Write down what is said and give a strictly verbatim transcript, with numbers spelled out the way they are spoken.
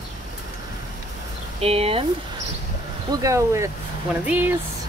And we'll go with one of these.